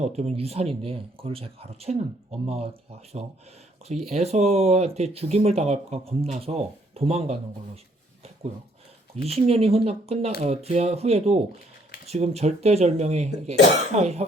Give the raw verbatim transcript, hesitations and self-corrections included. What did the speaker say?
어떻게 보면 유산인데 그걸 제가 가로채는 엄마가 해서 그래서 이 에서한테 죽임을 당할까 겁나서 도망가는 걸로 했고요. 이십 년이 흘러 끝나 어, 뒤 후에도 지금 절대절명의.